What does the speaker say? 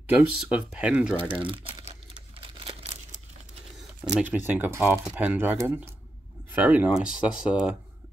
Ghosts of Pendragon. That makes me think of Arthur Pendragon. Very nice. That's a.